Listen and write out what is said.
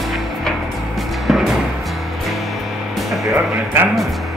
That'll be all right when it's done, won't it?